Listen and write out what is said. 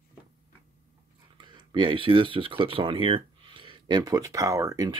But yeah, you see this just clips on here and puts power into